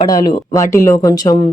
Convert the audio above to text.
అప్పడాలు వాటిలో కొంచెం.